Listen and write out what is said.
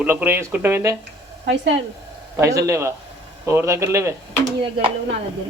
ఊర్లో కూర చేసుకుంటాం ఏందే? పైసలు. పైసలు లేవా? ఎవరి దగ్గర లేవే? నీ దగ్గర లేవు, నా దగ్గర.